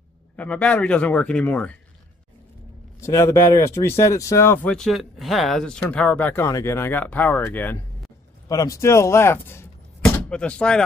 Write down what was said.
that my battery doesn't work anymore. So now the battery has to reset itself, which it has. It's turned power back on again. I got power again. But I'm still left with a slide out.